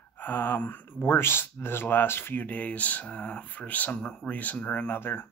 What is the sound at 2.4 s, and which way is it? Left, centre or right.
Speech, left.